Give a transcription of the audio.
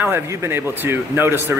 How have you been able to notice the